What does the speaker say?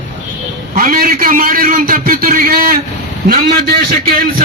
America ಮಾಡಿರುವಂತ ಪಿತೂರಿಗೆ ನಮ್ಮ ದೇಶಕ್ಕೆ ಏನ್.